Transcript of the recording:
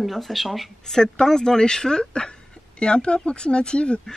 J'aime bien, ça change. Cette pince dans les cheveux est un peu approximative.